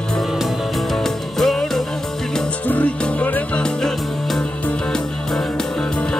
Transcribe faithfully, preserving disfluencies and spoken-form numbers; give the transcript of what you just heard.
För de åker nog stryk varenda en.